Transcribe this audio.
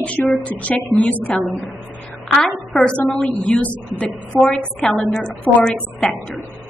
Sure to check news calendar. I personally use the Forex calendar Forex Factory.